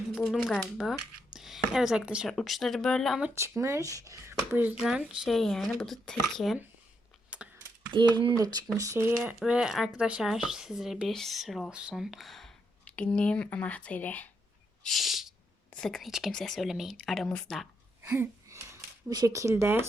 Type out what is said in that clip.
Buldum galiba. Evet arkadaşlar, uçları böyle ama çıkmış. Bu yüzden şey yani bu da teki. Diğerinin de çıkmış şeyi ve arkadaşlar, size bir sır olsun. Günlüğüm anahtarı. Şşt, sakın hiç kimseye söylemeyin, aramızda. Bu şekilde.